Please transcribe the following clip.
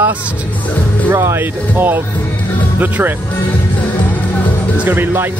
Last ride of the trip. It's going to be light.